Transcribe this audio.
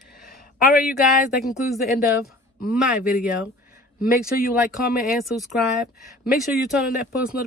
All right, you guys, that concludes the end of my video. Make sure you like, comment, and subscribe. Make sure you turn on that post notification.